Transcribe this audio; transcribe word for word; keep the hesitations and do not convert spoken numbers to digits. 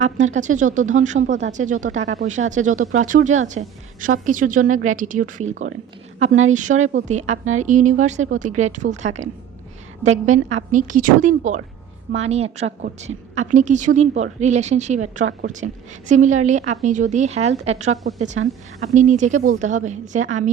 আপনার কাছে যত ধন সম্পদ আছে, যত টাকা পয়সা আছে, যত প্রাচুর্য আছে, সব কিছুর জন্য গ্র্যাটিটিউড ফিল করেন। আপনার ঈশ্বরের প্রতি, আপনার ইউনিভার্সের প্রতি গ্রেটফুল থাকেন। দেখবেন আপনি কিছুদিন পর মানি অ্যাট্রাক্ট করছেন, আপনি কিছুদিন পর রিলেশনশিপ অ্যাট্রাক্ট করছেন। সিমিলারলি আপনি যদি হেলথ অ্যাট্রাক্ট করতে চান, আপনি নিজেকে বলতে হবে যে আমি।